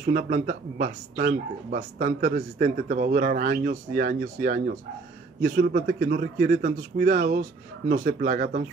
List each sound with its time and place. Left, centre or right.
0.0 s speech: right